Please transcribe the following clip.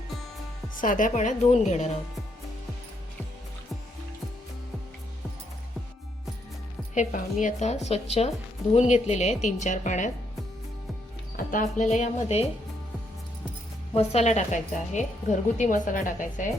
साध्या पाण्यात धुवून घेणार आहोत. हे पहा, मी आता स्वच्छ धुवून घेतलेले आहे 3-4 पाण्यात. आता आपल्याला यामध्ये मसाला टाकायचा आहे, घरगुती मसाला टाकायचा आहे.